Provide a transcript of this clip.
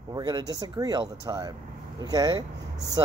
We're going to disagree all the time. Okay? So.